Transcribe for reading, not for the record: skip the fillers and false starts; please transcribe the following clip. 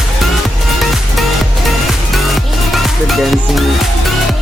The dancing.